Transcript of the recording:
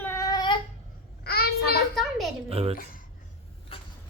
Sabahtan beri mi? Evet.